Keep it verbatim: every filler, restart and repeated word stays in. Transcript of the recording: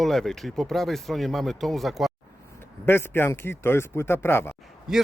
Lewej, czyli po prawej stronie mamy tą zakładkę bez pianki, to jest płyta prawa.